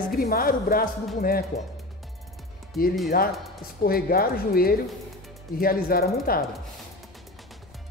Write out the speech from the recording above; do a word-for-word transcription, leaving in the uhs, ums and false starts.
Esgrimar o braço do boneco, ó. E ele irá escorregar o joelho e realizar a montada.